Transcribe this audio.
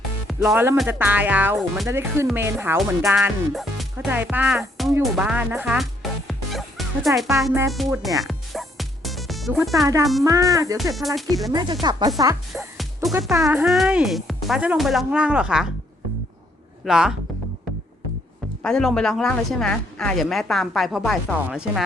ร้อนแล้วมันจะตายเอา มันจะได้ขึ้นเมนเผาเหมือนกัน เข้าใจป้าต้องอยู่บ้านนะคะ เข้าใจป้าแม่พูดเนี่ย ตุ๊กตาดำมาก เดี๋ยวเสร็จภารกิจแล้วแม่จะกลับมาซัก ตุ๊กตาให้ป้าจะลงไปรอข้างล่างเหรอคะ เหรอ ป้าจะลงไปรอข้างล่างแล้วใช่ไหมเดี๋ยวแม่ตามไปเพราะบ่าย 2แล้วใช่ไหม